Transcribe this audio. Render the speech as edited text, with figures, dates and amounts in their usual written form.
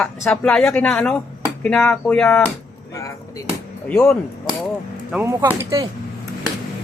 Sa playa kina ano? Kina Kuya Mga kapatid. Ayun. Oo. Namumukha kita eh.